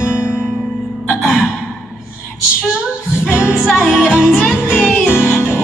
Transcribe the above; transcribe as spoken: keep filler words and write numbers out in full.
True friends lie underneath.